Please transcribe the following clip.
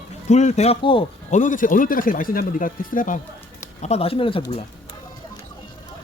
불 대갖고 어느 때가 제일 맛있는지 한번 네가 테스트를 해봐. 아빠 마시멜로 잘 몰라.